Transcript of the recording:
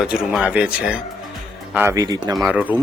જ રૂમ આવે છે. આવી રીતના મારો રૂમ.